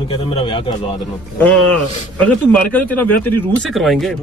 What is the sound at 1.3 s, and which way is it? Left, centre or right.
A man's voice, centre.